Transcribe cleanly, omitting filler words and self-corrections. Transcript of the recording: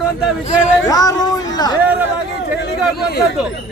ವಿಷಯವೇ ಯಾರೂ ಇಲ್ಲ. ನೇರವಾಗಿ ಜೈಲಿಗೆ ಹೋಗುವಂತದ್ದು.